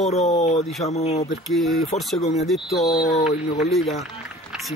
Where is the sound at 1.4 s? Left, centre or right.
Centre.